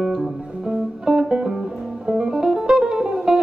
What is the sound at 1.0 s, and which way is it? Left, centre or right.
Music, centre.